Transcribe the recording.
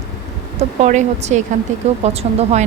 তো পরে হচ্ছে এখান থেকেও পছন্দ হয়।